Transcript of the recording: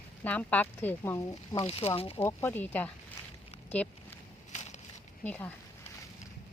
น้ำปักถืกหม่องทรวงอกพอดีจ้ะ เจ็บ นี่ค่ะ